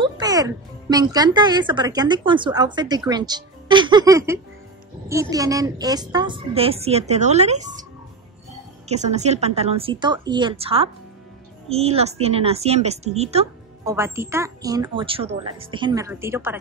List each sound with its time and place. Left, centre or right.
0.0 s a woman's voice: centre
8.8 s a woman's voice: right
13.8 s speech: centre